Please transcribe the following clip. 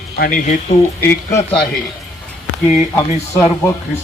आणि हेतू एकच आहे की आम्ही सर्व.